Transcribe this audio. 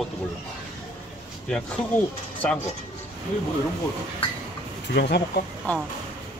것도 몰라. 그냥 크고 싼 거. 여기 뭐 이런 거 두 병 사볼까? 어.